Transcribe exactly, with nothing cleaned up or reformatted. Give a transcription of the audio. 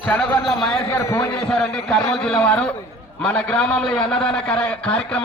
చనగొండ్ల మహేష్ గారు ఫోన్ చేశారండి, కర్నూలు జిల్లా వారు. మన గ్రామంలో ఈ అన్నదాన కార్యక్రమం.